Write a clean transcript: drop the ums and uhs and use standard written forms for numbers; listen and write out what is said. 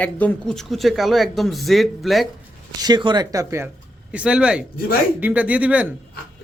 একদম কুচকুচে কালো, একদম জেড ব্ল্যাক শেখর একটা পেয়ার। ইসমাইল ভাই, জি ভাই, ডিমটা দিয়ে দিবেন?